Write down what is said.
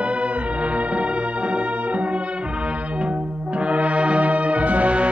(no speech)